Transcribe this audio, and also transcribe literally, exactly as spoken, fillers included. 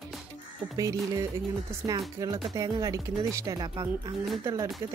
ഉപ്പേരിയിൽ ഇങ്ങനത്തെ സ്നാക്കുകളിലൊക്കെ തേങ്ങ കടിക്കുന്നത് ഇഷ്ടമല്ല. അപ്പം അങ്ങനത്തെ ഉള്ളവർക്ക്.